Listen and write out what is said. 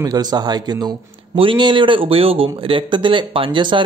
സഹായിക്കുന്നു. മുരിങ്ങയിലയുടെ ഉപയോഗവും രക്തത്തിലെ പഞ്ചസാര.